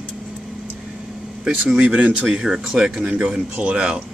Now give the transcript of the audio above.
Basically leave it in until you hear a click and then go ahead and pull it out.